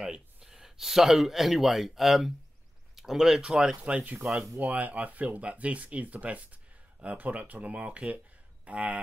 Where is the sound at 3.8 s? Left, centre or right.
Right.